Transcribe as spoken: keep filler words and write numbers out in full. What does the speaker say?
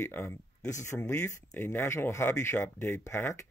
Um, this is from Leaf, a National Hobby Shop Day pack.